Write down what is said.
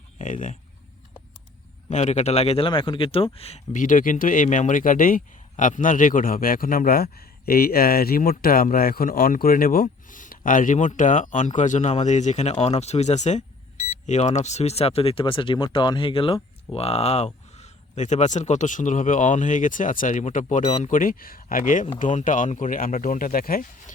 এই যে মেমোরি কার্ডটা লাগিয়ে দিলাম। এখন কিন্তু ভিডিও কিন্তু এই মেমোরি কার্ডেই আপনার রেকর্ড হবে। এখন আমরা এই রিমোটটা আমরা এখন অন করে নেব। আর রিমোটটা অন করার জন্য আমাদের এই যেখানে on off switch আছে, এই on off switch চাপতে দেখতে পাচ্ছেন রিমোটটা অন হয়ে গেল। ওয়াও, দেখতে পাচ্ছেন কত সুন্দরভাবে অন হয়ে গেছে। আচ্ছা, রিমোটটা পরে অন করি, আগে ড্রোনটা অন করে আমরা ড্রোনটা দেখাই।